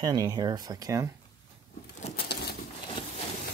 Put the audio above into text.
Penny here if I can.